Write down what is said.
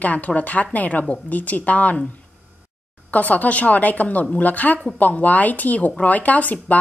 การโทรทัศน์ในระบบดิจิตอลกสทช.ได้กำหนดมูลค่าคูปองไว้ที่ 690 บาท